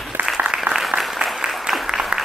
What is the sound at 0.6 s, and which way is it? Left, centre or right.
Applause, centre.